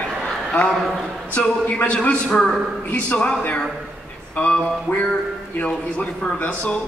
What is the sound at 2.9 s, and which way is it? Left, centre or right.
Speech, left.